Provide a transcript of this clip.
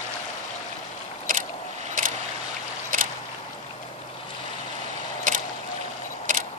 (no speech)